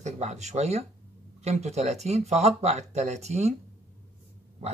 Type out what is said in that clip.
بعد شوية قيمته 30، فهطبع ال 30.